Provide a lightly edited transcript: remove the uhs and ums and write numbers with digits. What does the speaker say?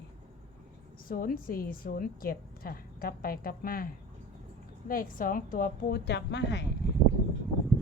0407 ค่ะ กลับไปกลับมา เลขสองตัวปูจับมาให้